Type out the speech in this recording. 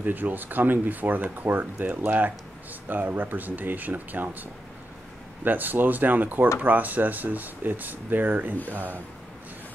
Individuals coming before the court that lack representation of counsel. That slows down the court processes. It's their